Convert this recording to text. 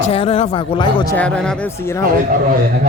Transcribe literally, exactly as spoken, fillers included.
แชร์ด้วยนะฝากกดไลค์กดแชร์ด้วยนะครับ FC นะครับผม อร่อยนะครับ